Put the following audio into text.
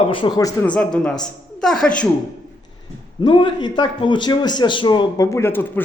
Ви що, хочете назад до нас? Да, хочу. Ну і так вийшло, що бабуля тут.